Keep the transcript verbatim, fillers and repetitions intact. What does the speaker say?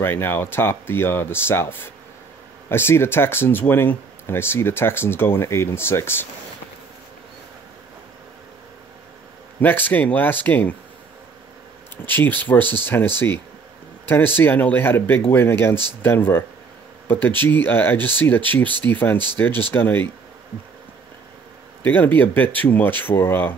Right now, atop the uh, the South. I see the Texans winning, and I see the Texans going to eight and six. Next game, last game, Chiefs versus Tennessee. Tennessee, I know they had a big win against Denver, but the G, I just see the Chiefs defense. They're just gonna, they're gonna be a bit too much for uh,